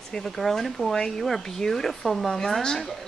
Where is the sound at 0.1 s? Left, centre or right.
Centre.